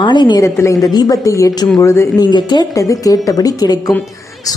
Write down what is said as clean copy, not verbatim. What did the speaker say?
மாலை நேரத்துல இந்த தீபத்தை ஏற்றும் பொழுது நீங்க கேட்டது கேட்டபடி கிடைக்கும்.